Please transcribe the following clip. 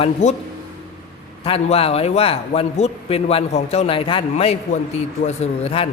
วันพุธ ท่านว่าไว้ว่าวันพุธเป็นวันของเจ้านายท่านไม่ควรตีตัวเสมอท่าน